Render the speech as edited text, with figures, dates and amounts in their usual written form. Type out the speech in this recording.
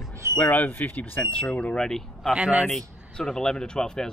We're over 50% through it already after only sort of 11 to 12,000.